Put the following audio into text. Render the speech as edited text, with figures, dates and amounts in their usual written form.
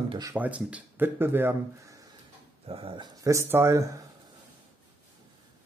Der Schweiz mit Wettbewerben. Westteil.